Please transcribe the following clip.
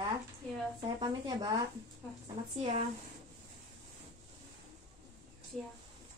Ya. Saya pamit ya, Mbak. Selamat siang. Siang.